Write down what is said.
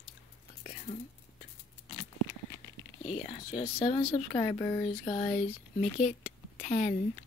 Account. Yeah, she has 7 subscribers, guys. Make it 10.